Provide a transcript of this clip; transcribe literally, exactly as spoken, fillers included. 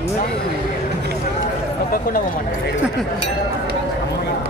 తప్పకుండా.